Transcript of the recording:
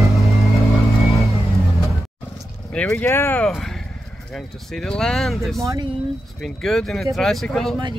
Here we go. We're going to see the land. Good morning. It's been good in a tricycle.